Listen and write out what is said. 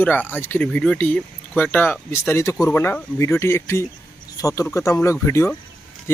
আজকের ভিডিওটি খুব একটা বিস্তারিত করব না, ভিডিওটি একটি সতর্কতামূলক ভিডিও।